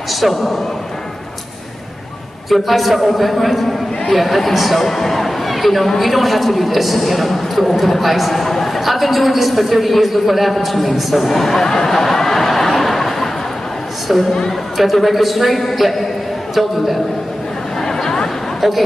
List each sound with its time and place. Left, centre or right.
0.1 s a man's voice: centre
2.5 s speech: centre
11.2 s a sound: centre
14.1 s speech: centre
17.7 s chatter: centre